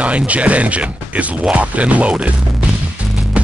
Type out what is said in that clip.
Jet engine is locked and loaded.